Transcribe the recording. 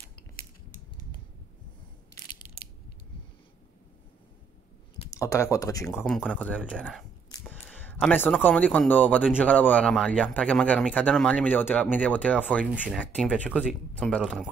O 3, 4, 5, comunque una cosa del genere. A me sono comodi quando vado in giro a lavorare a maglia, perché magari mi cade una maglia e mi devo tirare fuori gli uncinetti, invece così sono bello tranquillo.